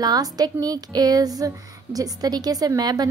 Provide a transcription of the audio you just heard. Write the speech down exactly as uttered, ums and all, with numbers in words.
Last technique is जिस तरीके से मैं बना।